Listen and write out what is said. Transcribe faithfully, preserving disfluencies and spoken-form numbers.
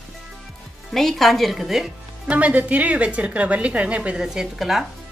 நெய் காஞ்சிருக்குது. நம்ம இந்த திருவி வச்சிருக்கிற வள்ளிக்கிழங்கை இப்போ இதில் சேர்த்துக்கலாம்.